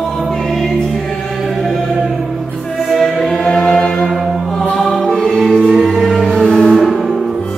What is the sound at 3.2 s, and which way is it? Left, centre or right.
Choir, centre.